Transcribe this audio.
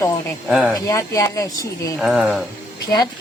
တော်တယ်။ ဘုရားတရားလည်းရှိတယ်။ ဘုရား။